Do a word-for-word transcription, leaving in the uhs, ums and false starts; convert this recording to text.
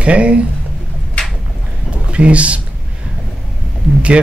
Okay. Peace. Gift.